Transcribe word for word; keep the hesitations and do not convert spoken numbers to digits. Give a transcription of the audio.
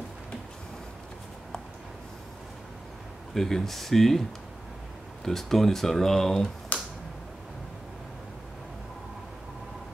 You can see the stone is around.